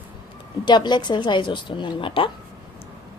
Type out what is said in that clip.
XXL size వస్తుందన్నమాట.